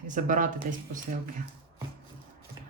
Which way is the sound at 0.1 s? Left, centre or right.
Right.